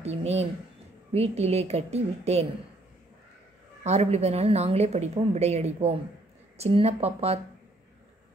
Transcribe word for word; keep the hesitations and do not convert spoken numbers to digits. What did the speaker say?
கட்டினேன், வீட்டிலே கட்டி விட்டேன். ஆறு புள்ளி பதினாலு நாங்களே படிப்போம், விடையளிப்போம். சின்ன பாப்பா.